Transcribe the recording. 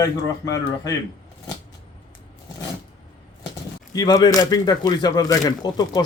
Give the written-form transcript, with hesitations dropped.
রহমান রহিম। কিভাবে র্যাপিংটা করেছি আপনারা দেখেন, কত কষ্ট।